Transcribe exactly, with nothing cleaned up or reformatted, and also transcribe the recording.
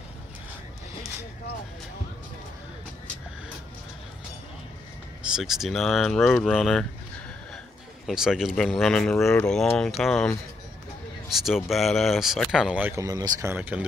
sixty-nine Roadrunner. Looks like it's been running the road a long time. Still badass. I kinda like them in this kind of condition.